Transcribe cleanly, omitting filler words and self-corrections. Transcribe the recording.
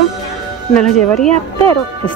Me los llevaría, pero